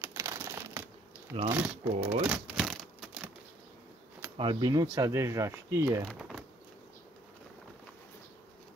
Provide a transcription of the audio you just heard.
L-am scos. Albinuța deja știe.